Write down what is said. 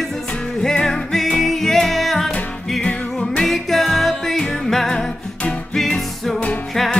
To help me, yeah. If you make up your mind, you'd be so kind.